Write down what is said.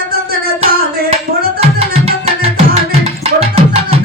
தந்தன தானே, போட தந்தன தந்தன தானே, போட தந்தன.